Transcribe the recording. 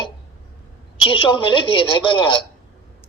ที่ส่งไปในเพจให้เบิ่งอ่ะ